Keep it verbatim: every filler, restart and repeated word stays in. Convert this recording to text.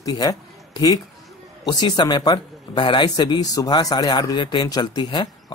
है। ठीक उसी समय पर बहराइच से भी सुबह साढ़े आठ बजे ट्रेन चलती है।